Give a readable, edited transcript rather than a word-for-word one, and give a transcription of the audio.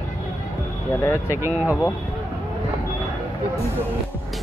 ইয়াতে চেকিং হ'ব।